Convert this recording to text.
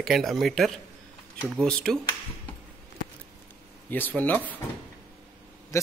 Second ammeter should goes to S1 of the